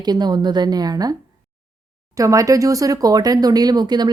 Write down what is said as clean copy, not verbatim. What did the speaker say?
ഒന്ന് തന്നെയാണ്. Tomato juice ഒരു കോട്ടൺ തുണിയിൽ മുക്കി നമ്മൾ